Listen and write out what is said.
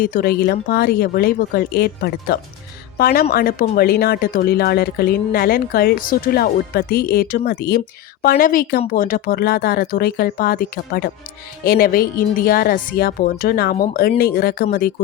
துறையிலும் பாரிய விளைவுகள் ஏற்படுத்தும். பணம் அனுப்பும் வெளிநாட்டு தொழிலாளர்களின் நலன்கள், சுற்றுலா உற்பத்தி, ஏற்றுமதி, பணவீக்கம் போன்ற பொருளாதார துறைகள் பாதிக்கப்படும். எனவே இந்தியா, ரஷ்யா போன்று நாமும் எண்ணெய் இறக்குமதி.